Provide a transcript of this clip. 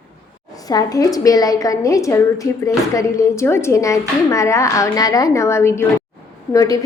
સાથે જ બેલ આઇકનને જરૂરથી પ્રેસ કરી લેજો, જેનાથી મારા આવનારા નવા વિડીયો નોટિફિકેશન.